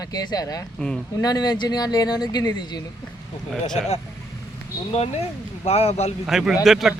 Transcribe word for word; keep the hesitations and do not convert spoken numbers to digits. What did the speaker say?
కేసీఆర్ ఉమ్. ఉన్నాను పెంచిండు కానీ లేనోని గిన్నె తీసిండు. అచ్చా. ఉన్నోడిని బాగా బలిపి. ఆ, ఇప్పుడు ఇద్దరు ఎట్లా?